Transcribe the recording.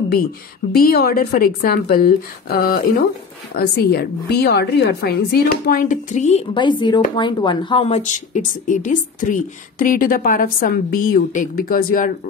B. B order, for example, see here, B order you are finding 0.3 by 0.1. How much? It is 3. 3 to the power of some B you take, because you are